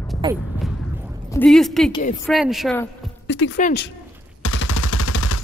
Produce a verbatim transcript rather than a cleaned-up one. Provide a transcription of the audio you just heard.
Hey, do you speak French? Uh, you speak French?